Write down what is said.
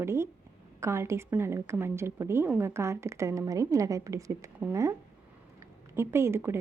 பொடி, 1/4 டீஸ்பூன் அளவுக்கு மஞ்சள் பொடி, உங்கள் காரத்துக்கு தகுந்த மாதிரி மிளகாய் பொடி சேர்த்துக்கோங்க. இப்போ இது கூட.